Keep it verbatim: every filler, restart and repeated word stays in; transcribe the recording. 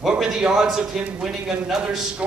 What were the odds of him winning another score?